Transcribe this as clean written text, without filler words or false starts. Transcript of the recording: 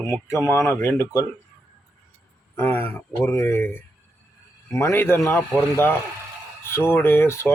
முக்கியமான வேண்டுகோள், ஒரு மனிதனாக பிறந்தா சூடு.